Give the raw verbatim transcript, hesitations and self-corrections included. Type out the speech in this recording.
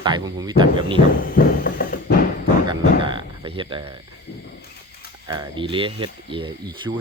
ไตล์ผมผมมีตัดแบบนี้ครับ ต่อกันแล้วก็ไปเฮ็ดเอ่อ เอ่อ delay เฮ็ด E Q.